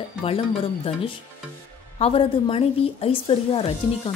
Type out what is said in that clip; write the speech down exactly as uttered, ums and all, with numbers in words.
வலம் வரும் தனுஷ் அவரது மனைவி ஐஸ்வர்யா ரஜினிகாந்த்.